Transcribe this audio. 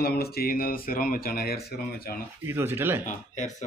നമ്മൾ ചെയ്യുന്നത് സിറം വെച്ചാണ്, ഹെയർ സിറം വെച്ചാണ്. ഇത് വെച്ചിട്ടല്ലേ? ആ, ഹെയർ.